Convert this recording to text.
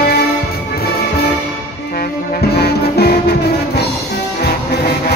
(no speech)